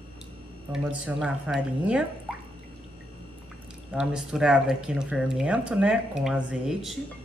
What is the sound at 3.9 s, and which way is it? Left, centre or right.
Speech, centre.